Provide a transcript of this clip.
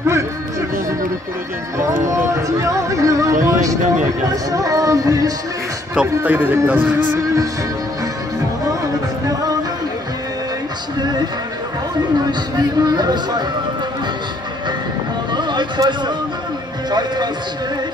Malatya'yı Konya'ya gidemiyor yani. Kapıda gidecek lazım. Malatya'nın gençleri olmuş yürümüş. Malatya'nın gençleri.